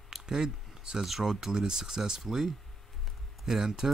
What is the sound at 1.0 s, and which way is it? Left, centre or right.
Speech, centre.